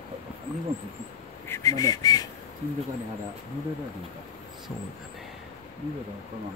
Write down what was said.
2本まだ、そうだね。